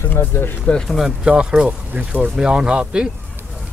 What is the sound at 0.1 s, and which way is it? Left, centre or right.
Speech, left.